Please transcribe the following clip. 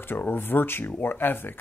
Or virtue or ethics.